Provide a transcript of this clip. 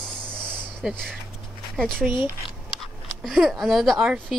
The tree. Another RP.